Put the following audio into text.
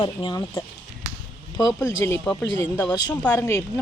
ஞானத்தை. Purple jelly, purple jelly இந்த வருஷம் பாருங்கள் எப்படி.